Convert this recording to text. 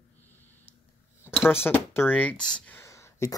Crescent 3/8, a